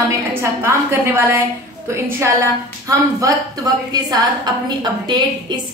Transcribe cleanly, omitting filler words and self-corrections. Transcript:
में अच्छा काम करने वाला है। तो इंशाल्लाह हम वक्त वक्त के साथ अपनी अपडेट इस।